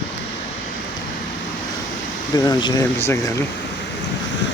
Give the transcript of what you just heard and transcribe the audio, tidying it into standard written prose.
Bir an önce evimize gidelim.